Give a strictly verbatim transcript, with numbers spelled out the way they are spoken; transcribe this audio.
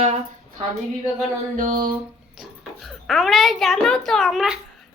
স্বামী বিবেকানন্দ। আমরা জানো তো আমরা।